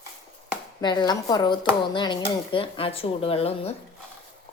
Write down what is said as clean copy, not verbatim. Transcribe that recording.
വെള്ളം കുറവ് തോന്നുകയാണെങ്കിൽ നിങ്ങൾക്ക് ആ ചൂടുവെള്ളം ഒന്ന്